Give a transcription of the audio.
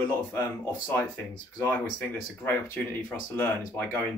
A lot of off-site things, because I always think there's a great opportunity for us to learn is by going